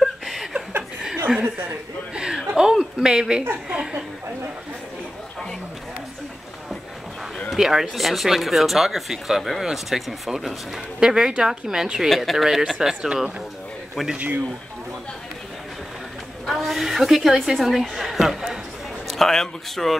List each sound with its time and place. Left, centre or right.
0.0 s chuckle: centre
1.3 s speech: centre
2.1 s a sound: centre
3.6 s speech: centre
7.4 s speech: centre
11.0 s speech: centre
14.1 s speech: right
16.4 s a woman's voice: centre
19.0 s speech: centre